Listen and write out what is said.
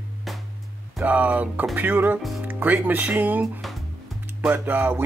Computer, great machine, but we